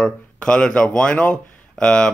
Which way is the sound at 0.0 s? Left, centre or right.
Centre.